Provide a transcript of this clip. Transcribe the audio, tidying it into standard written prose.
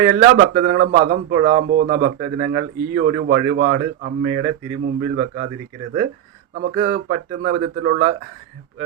എല്ലാ ഭക്തജനങ്ങളും മകം തൊഴാൻ പോകുന്ന ഭക്തജനങ്ങൾ ഈ ഒരു വഴിപാട് അമ്മയുടെ തിരുമുമ്പിൽ വെക്കാതിരിക്കരുത്. നമുക്ക് പറ്റുന്ന വിധത്തിലുള്ള